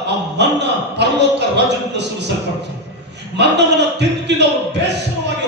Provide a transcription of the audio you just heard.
ಆ ಮನ್ನ ಪರಲೋಕ ರಾಜ್ಯದಿಂದ ಸುರಿಸಲ್ಪಡ್ತು. ಮನ್ನವನ್ನು ತಿಂದು ತಿಂದು ಅವರು ಬೇಸರವಾಗಿ.